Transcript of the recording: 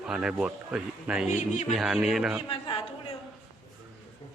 ภายในโบสถ์ในวิหารนี้นะครับ มาสาธุเร็ว